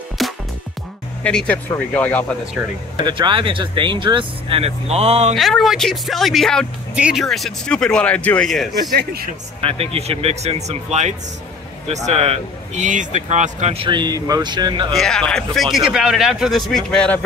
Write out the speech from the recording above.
Any tips for me going off on this journey? The driving is just dangerous and it's long. Everyone keeps telling me how dangerous and stupid what I'm doing is. It's dangerous. I think you should mix in some flights just to ease the cross-country motion. Yeah, I'm thinking about it after this week, man. I'm